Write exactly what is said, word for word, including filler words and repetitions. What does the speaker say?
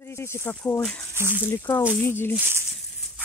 Смотрите, какой издалека увидели.